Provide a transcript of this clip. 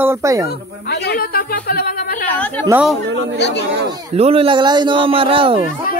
Golpean. A Lulo tampoco lo van a amarrar. No. Lulo y la Gladys no van amarrado.